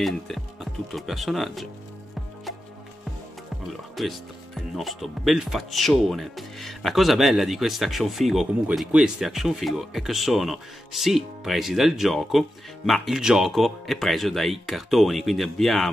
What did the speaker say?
A tutto il personaggio. Allora, questo è il nostro bel faccione. La cosa bella di questa action figure, o comunque di questi action figure, è che sono sì presi dal gioco, ma il gioco è preso dai cartoni, quindi abbiamo